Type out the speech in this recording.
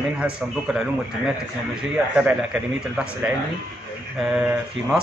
منها صندوق العلوم والتنمية التكنولوجية التابع لأكاديمية البحث العلمي في مصر.